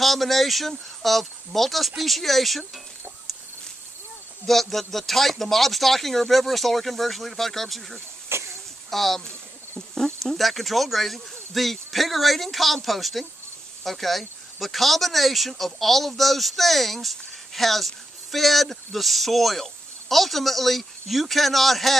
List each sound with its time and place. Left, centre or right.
0.0 s speech: centre
4.5 s speech: centre
8.3 s a sound: right
8.9 s speech: centre